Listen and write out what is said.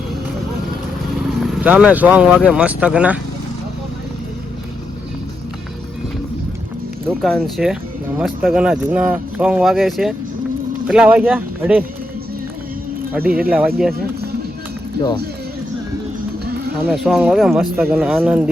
સામે સોંગ વાગે મસ્તકના. દુકાન છે, મસ્તકના જૂના સોંગ વાગે છે. કેટલા વાગ્યા? 2:30 જેટલા વાગ્યા છે. જો સામે સોંગ વાગે મસ્તકના આનંદ.